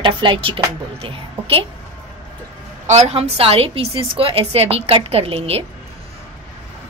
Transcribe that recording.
Butterfly chicken बोलते हैं। Okay, और हम सारे पीसेस को ऐसे अभी कट कर लेंगे।